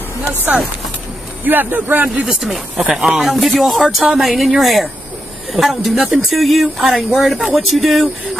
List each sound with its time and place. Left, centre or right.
1.4 s speech: right
2.2 s speech: centre